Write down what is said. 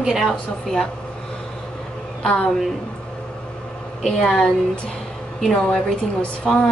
Get out, Sophia. And you know, everything was fine.